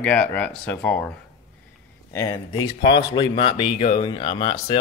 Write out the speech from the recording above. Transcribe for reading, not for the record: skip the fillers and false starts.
Got right so far. And these possibly might be going, I might sell.